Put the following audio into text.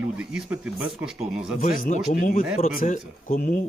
Люди іспити безкоштовно. За це кошти не Кому ви про це беруться. Кому